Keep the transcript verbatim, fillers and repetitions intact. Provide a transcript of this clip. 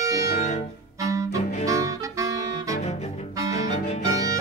(no speech)